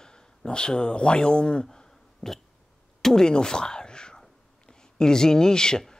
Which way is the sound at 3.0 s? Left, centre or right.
Centre.